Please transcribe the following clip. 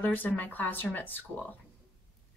In my classroom at school.